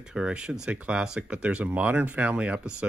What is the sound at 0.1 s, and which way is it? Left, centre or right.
Speech, centre.